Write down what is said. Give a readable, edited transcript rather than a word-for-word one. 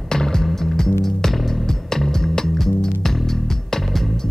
(no speech)